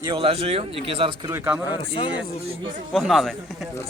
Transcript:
І Олежею, який зараз керує камерою. І погнали!